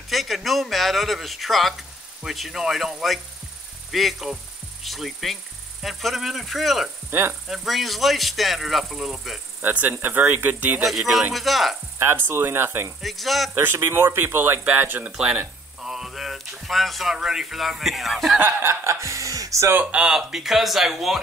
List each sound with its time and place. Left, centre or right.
0.1 s speech: centre
7.1 s speech: right
7.4 s speech: centre
9.6 s speech: right
10.8 s speech: centre
12.0 s speech: right
13.0 s speech: centre
13.8 s speech: right
15.1 s speech: centre
18.4 s speech: right
19.7 s speech: centre